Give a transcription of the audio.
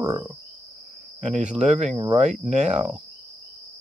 And he's living right now.